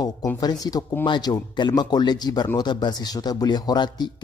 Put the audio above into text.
Konferensii tokkummaa jedhuun galma kolleejjii barnoota barsiisota Bulee Horaatti.